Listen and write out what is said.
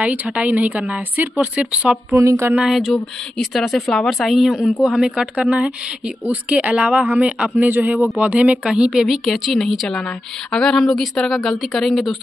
छटाई नहीं करना है, सिर्फ और सिर्फ सॉफ्ट प्रूनिंग करना है। जो इस तरह से फ्लावर्स I हैं उनको हमें कट करना है। उसके अलावा हमें अपने जो है वो पौधे में कहीं पे भी कैंची नहीं चलाना है। अगर हम लोग इस तरह का गलती करेंगे दोस्तों।